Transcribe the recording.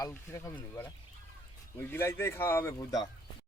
আলু ছিঁড়ে খাবি না বাড়া? ওই গিলাস দিয়েই খাওয়া হবে ভুদা।